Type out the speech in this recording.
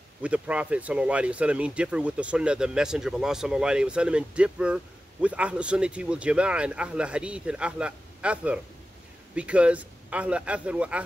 With the Prophet sallallahu alaihi wasallam, mean differ with the Sunnah of the Messenger of Allah sallallahu alaihi wasallam, and differ with Ahl Sunnati wal Jama'ah and Ahl Hadith and Ahl Athar, because Ahl Athar wa Ahl